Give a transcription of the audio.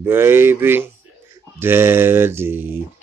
Baby, daddy.